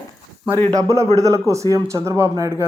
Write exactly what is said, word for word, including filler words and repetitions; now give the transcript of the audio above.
మరి డబ్బుల విడుదలకు సీఎం చంద్రబాబు నాయుడు గారు.